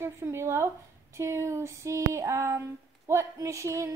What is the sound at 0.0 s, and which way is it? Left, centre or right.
A woman's voice, right.